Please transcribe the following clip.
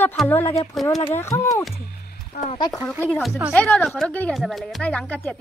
ভালো লাগে, ভয়ো লাগে, খঙো উঠে। তাই ঘৰক লাগি যাওঁ। এই ৰ, ঘৰত গেলি যাব লাগে, তাই ৰাং কাটি।